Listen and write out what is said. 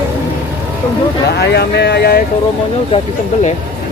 Lah ayamnya ayah Soromonyo udah disembelih.